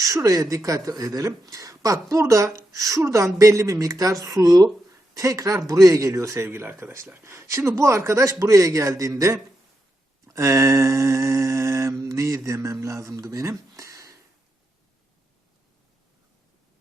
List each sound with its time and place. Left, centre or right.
0.0 s a man's voice: right
10.2 s mantra: right
12.6 s speech: right